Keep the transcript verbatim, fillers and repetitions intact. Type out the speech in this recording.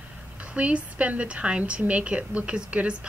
Please spend the time to make it look as good as